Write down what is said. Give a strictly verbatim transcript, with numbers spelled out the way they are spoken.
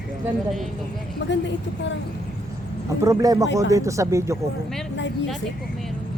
Ganda nito. Maganda ito parang Ang problema ko dito sa video ko, Mer- Live music. Dati po meron.